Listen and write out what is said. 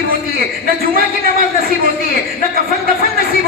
होती है, न जुमा की नमाज नसीब होती है, न कफन दफन नसीब।